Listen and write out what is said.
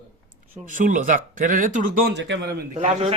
16। যাক, এতটুকু দন যে ক্যামেরাম্যান। তাহলে আপনি।